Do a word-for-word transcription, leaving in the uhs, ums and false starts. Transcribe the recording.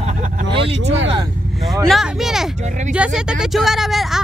No, Él y Chugar. No, no, mire, yo, yo siento que Chugar a ver,